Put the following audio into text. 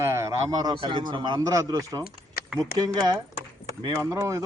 రామారావు కలిగించడం మనందరూ అదృష్టం. ముఖ్యంగా మేమందరం ఏదో.